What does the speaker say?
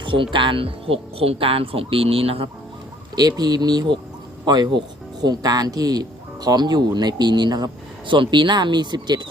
โครงการ 6 โครงการของปีนี้นะครับ AP มี 6 ปล่อย 6 โครงการที่พร้อมอยู่ในปีนี้นะครับ ส่วนปีหน้ามี 17